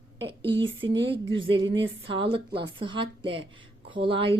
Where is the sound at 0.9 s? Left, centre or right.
Right.